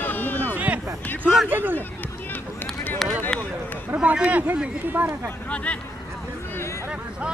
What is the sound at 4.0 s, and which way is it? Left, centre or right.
Speech, centre.